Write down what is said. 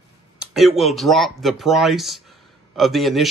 It will drop the price of the initial.